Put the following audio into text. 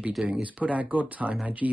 Be doing is put our God time, our Jesus.